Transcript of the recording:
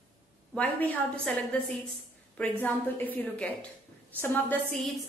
Why we have to select the seeds? For example, if you look at some of the seeds